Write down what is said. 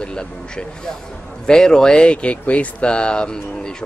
Della luce. Vero è che questa, diciamo,